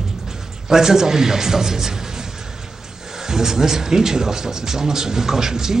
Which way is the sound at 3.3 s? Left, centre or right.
Centre.